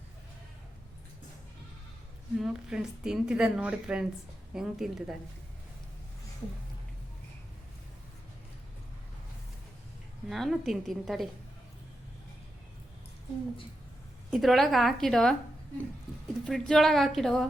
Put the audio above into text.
ನೋಡಿ ಫ್ರೆಂಡ್ಸ್, ತಿಂತಿದ್ದಾನೆ ನೋಡಿ ಫ್ರೆಂಡ್ಸ್, ಹೆಂಗೆ ತಿಂತಿದ್ದಾನೆ. ನಾನು ತಿಂತೀನಿ ತಡಿ. ಇದ್ರೊಳಗೆ ಹಾಕಿಡೋ, ಇದು ಫ್ರಿಡ್ಜ್ ಒಳಗೆ ಹಾಕಿಡೋ.